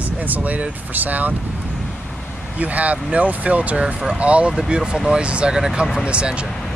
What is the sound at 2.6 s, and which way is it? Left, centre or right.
Speech, right.